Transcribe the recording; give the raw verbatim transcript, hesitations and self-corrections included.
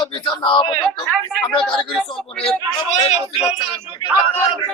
বিচার না হওয়া পর্যন্ত আমরা গাড়ি করে চলবো না, এর- এর প্রতিবাদ চাই আমরা।